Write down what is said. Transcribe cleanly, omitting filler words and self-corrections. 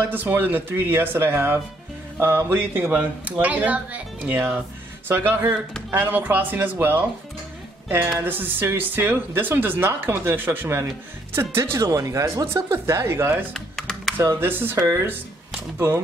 Like this more than the 3DS that I have. What do you think about it? You like it? I love it. Yeah. So I got her Animal Crossing as well. And this is Series 2. This one does not come with an instruction manual. It's a digital one, you guys. What's up with that, you guys? So this is hers. Boom.